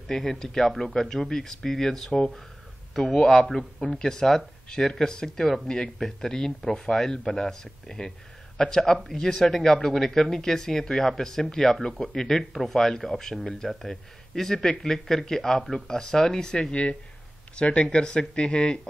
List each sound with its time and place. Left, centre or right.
0.1 s speech: centre